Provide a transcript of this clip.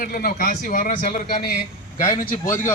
కాశీ వారణాసి వెళ్ళరు, కానీ గాయ నుంచి బోధిగా.